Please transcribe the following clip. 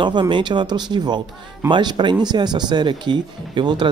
Novamente ela trouxe de volta. Mas para iniciar essa série aqui, eu vou trazer